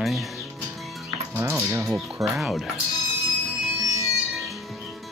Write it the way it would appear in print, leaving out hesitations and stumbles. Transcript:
Wow, we got a whole crowd.